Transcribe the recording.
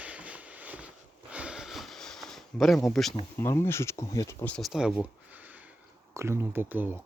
Беремо обичну мармишечку, я тут просто ставив, бо клюнув поплавок.